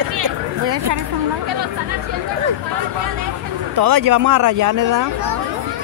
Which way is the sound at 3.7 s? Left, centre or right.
Right.